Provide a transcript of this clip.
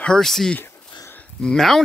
Hersey Mountain.